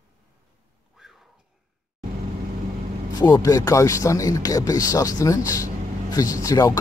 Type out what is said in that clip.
For a bit of ghost hunting, get a bit of sustenance. Visited old